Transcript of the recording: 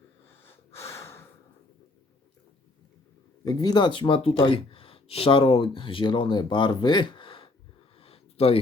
Jak widać, ma tutaj szaro-zielone barwy. Tutaj.